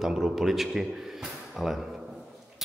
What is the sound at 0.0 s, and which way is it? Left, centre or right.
A man's voice, centre.